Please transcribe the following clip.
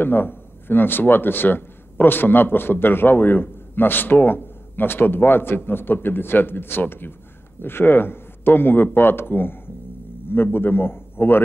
Повинна фінансуватися просто-напросто державою на 100, на 120, на 150%. Лише в тому випадку ми будемо говорити.